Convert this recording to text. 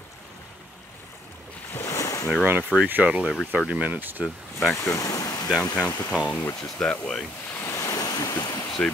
They run a free shuttle every 30 minutes to back to downtown Patong, which is that way. You could see